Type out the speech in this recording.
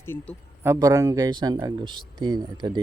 Tinto. Ah, Barangay San Agustin. Ito.